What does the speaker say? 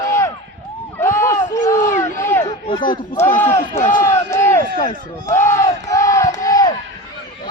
Назад опускайся, опускайся. Опускайся.